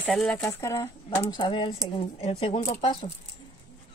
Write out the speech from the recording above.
Quitarle la cáscara, vamos a ver el segundo paso.